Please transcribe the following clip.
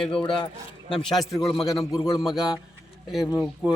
ಗೌಡ ನಮ್ಮ ಶಾಸ್ತ್ರಿಗಳ ಮಗ, ನಮ್ಮ ಗುರುಗಳ ಮಗ.